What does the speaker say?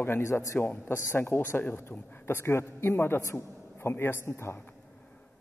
Organisation. Das ist ein großer Irrtum. Das gehört immer dazu, vom ersten Tag.